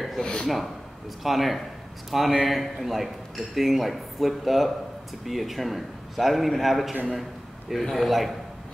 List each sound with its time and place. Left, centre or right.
0.2 s speech: centre
1.2 s a man's voice: centre